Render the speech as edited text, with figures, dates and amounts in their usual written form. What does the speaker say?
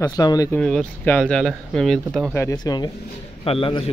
अस्सलाम वालेकुम व्यूअर्स, क्या हाल चाल है? मैं उम्मीद करता हूँ खैरियत से होंगे। अल्लाह का।